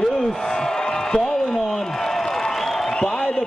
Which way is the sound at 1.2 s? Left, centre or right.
Centre.